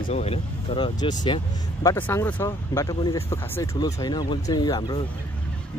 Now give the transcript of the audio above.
होइन, तर जस यहाँ बाटो साँग्रो छ, बाटो पनि त्यस्तो खासै ठुलो छैन। मैले चाहिँ यो हाम्रो।